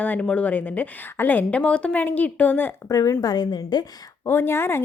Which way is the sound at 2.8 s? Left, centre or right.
Left.